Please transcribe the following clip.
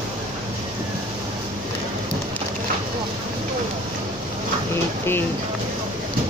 80.